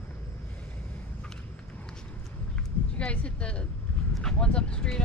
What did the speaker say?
Did you guys hit the ones up the street?